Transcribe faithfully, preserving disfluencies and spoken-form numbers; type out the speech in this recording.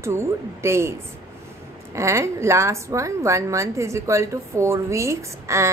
two days. And last one, one month is equal to four weeks and.